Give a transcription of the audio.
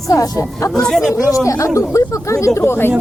Каже, а Вже ріжте, а дуби поки не трогайте.